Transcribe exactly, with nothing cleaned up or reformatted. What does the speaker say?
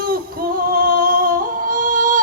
Ко.